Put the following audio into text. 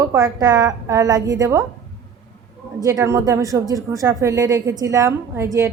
কয়েকটা লাগিয়ে দেব, যেটার মধ্যে আমি সবজির খোসা ফেলে রেখেছিলাম। এই যে।